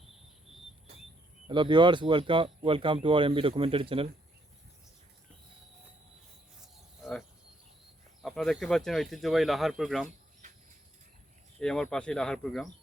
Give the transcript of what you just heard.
Hello viewers, welcome to our MB documentary channel. আপনারা দেখতে পাচ্ছেন ঐতিহ্যবাহী লাহারপুর গ্রাম। এই আমার পাশেই লাহারপুর গ্রাম।